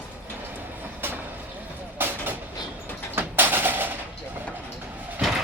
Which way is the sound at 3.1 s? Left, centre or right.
Right.